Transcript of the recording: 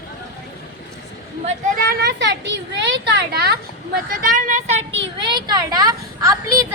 मतदानासाठी वेळ काढा, मतदानासाठी वेळ काढा, आपली.